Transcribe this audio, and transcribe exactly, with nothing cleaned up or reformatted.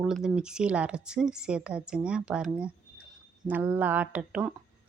உளுந்து மிக்சியில் அரைச்சி சேர்த்தாச்சுங்க. பாருங்கள், நல்லா ஆட்டட்டும்.